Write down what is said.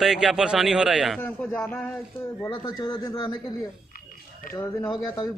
तो क्या परेशानी हो रहा है यहाँ? हमको जाना है तो बोला था 14 दिन रहने के लिए, 14 दिन हो गया तभी।